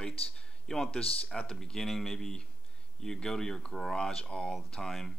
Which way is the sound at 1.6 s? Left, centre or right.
Centre.